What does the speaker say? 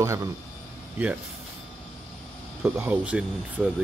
Haven't yet put the holes in for